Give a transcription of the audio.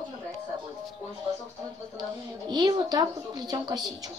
И вот так вот плетем косичку.